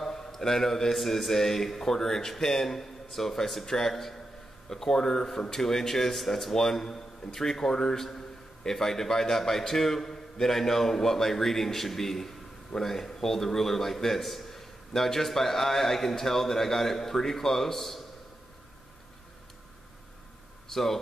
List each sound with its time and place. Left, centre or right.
0.0 s a man's voice: centre
20.6 s speech: centre